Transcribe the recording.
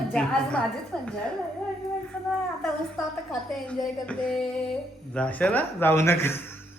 आज माझीच मज्जा आहे. चला, आता मस्त आता खाते, एन्जॉय करते. जाशाला जाऊ नका.